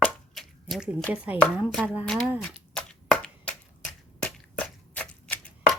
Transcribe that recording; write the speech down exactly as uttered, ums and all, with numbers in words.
แล้วถึงจะใส่น้ำปลาร้า